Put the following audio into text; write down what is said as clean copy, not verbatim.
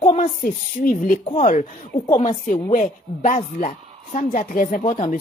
Kòmanse swiv lekòl, ou kòmanse wè baz la. Sa m di a trè enpòtan, mesye.